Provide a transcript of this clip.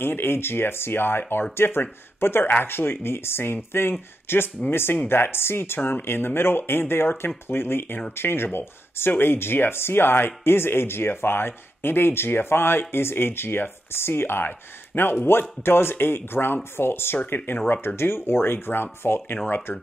And a GFCI are different, but they're actually the same thing, just missing that C term in the middle, and they are completely interchangeable. So a GFCI is a GFI, and a GFI is a GFCI. Now, what does a ground fault circuit interrupter do, or a ground fault interrupter